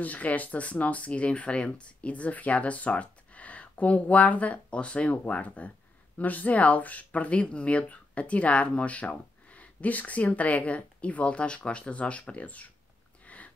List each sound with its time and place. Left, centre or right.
0.0 s speech: left